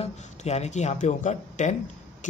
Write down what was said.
तो यानी कि यहाँ पे होगा 10।